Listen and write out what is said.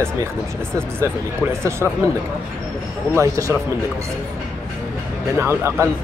ما يخدمش، عساس بزاف عليك، والعساس شرف منك، والله تشرف منك بزاف، لأن على الأقل.